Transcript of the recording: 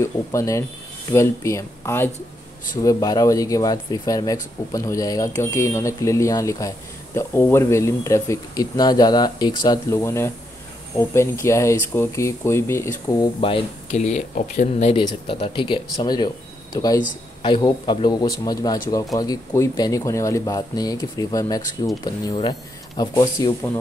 Open at 12 PM। आज सुबह 12 बजे के बाद free fire max open हो जाएगा, क्योंकि इन्होंने क्लियरली यहाँ लिखा है the overwhelming traffic, इतना ज़्यादा एक साथ लोगों ने ओपन किया है इसको कि कोई भी इसको वो बाय के लिए ऑप्शन नहीं दे सकता था, ठीक है, समझ रहे हो। तो guys I hope आप लोगों को समझ में आ चुका होगा कि कोई पैनिक होने वाली बात नहीं है कि free fire max क्यों ओपन नहीं हो रहा है। ऑफकोर्स ये ओपन।